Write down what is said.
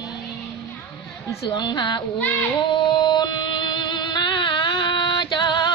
Sương hà un na cho.